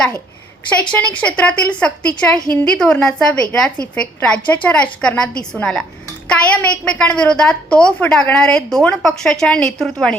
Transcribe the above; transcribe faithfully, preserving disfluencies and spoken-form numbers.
आहे. शैक्षणिक क्षेत्रातील सक्तीच्या हिंदी धोरणाचा वेगळाच इफेक्ट राज्याच्या राजकारणात दिसून आला. कायम एकमेकांविरोधात तोफ डागणारे दोन पक्षाच्या नेतृत्वाने.